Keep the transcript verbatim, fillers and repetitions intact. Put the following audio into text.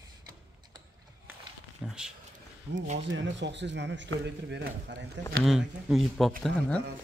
Yaxshi. Bu hozir yana sog'sangiz mana uch to'rt litr beradi. Qarang-da. Hmm, Yeb bo'pti, ana.